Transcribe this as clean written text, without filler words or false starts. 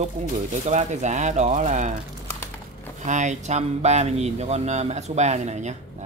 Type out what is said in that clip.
Cũng gửi tới các bác cái giá đó là 230.000 cho con mã số 3 như này nhá.